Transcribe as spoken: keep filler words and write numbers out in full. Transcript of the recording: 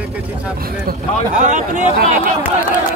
अपने।